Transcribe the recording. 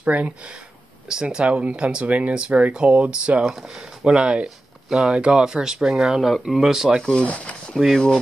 Spring. Since I live in Pennsylvania, it's very cold, so when I go out for a spring round, I most likely will